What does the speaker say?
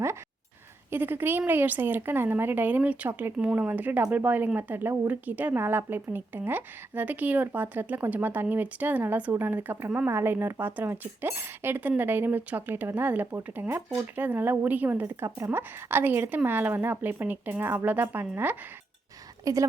இதுக்கு cream layer செய்யறதுக்கு நான் இந்த மாதிரி diary milk chocolate 3 வந்துட்டு டபுள் பாயிலிங் மெத்தடில் உருக்கிட்டு மேலே அப்ளை பண்ணிக்கிட்டேங்க. அதாவது கீழே ஒரு பாத்திரத்தில் கொஞ்சமாக தண்ணி வச்சுட்டு அது நல்லா சூடானதுக்கப்புறமா மேலே இன்னொரு பாத்திரம் வச்சுக்கிட்டு எடுத்து இந்த டைரி மில்க் சாக்லேட்டை வந்து அதில் போட்டுட்டேங்க. போட்டுட்டு அது நல்லா உருகி வந்ததுக்கப்புறமா அதை எடுத்து மேலே வந்து அப்ளை பண்ணிக்கிட்டேங்க. அவ்வளோதான் பண்ணேன். இதில்.